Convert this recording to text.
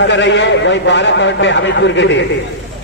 कर रही है, वही 12 पॉइंट पे हमीदपुर की टीम।